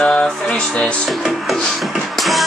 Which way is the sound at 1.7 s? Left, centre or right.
Centre.